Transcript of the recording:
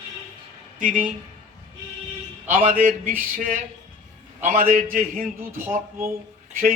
তিনি আমাদের বিশ্বে আমাদের যে হিন্দু ধর্ম, সেই।